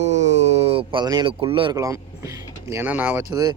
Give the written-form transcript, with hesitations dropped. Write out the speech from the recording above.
17க்குள்ளே இருக்கலாம். ஏன்னா நான் வச்சது.